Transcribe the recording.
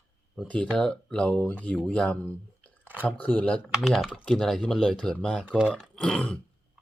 บางทีถ้าเราหิวยาม ค่ำคืนแล้วไม่อยากกินอะไรที่มันเลยเถิดมากก็